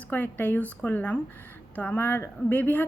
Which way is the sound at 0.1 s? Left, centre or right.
Left.